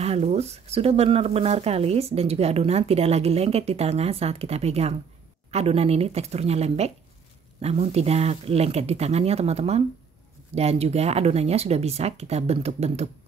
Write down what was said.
Halus, sudah benar-benar kalis dan juga adonan tidak lagi lengket di tangan saat kita pegang. Adonan ini teksturnya lembek, namun tidak lengket di tangannya teman-teman. Dan juga adonannya sudah bisa kita bentuk-bentuk.